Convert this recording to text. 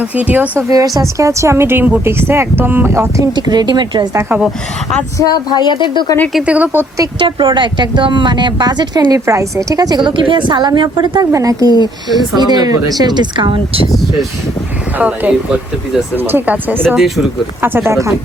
Video. So viewers, আজকে আছি আমি ড্রিম বুটিক্সে, একদম authentic readymade dress দেখাবো। আচ্ছা, ভাইয়াদের দোকানের কিন্তু এগুলো প্রত্যেকটা প্রোডাক্ট একদম মানে বাজেট ফ্রেন্ডলি প্রাইসে, ঠিক আছে? এগুলো কি ভাইয়া সালামি অফারে থাকবে নাকি ঈদের শেষ ডিসকাউন্ট? শেষ। এই কয়েকটা পিস আছে। ঠিক আছে, এটা দিয়ে শুরু করি। আচ্ছা, দেখান।